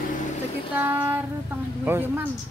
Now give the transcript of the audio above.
Sekitar tengah 2 jaman.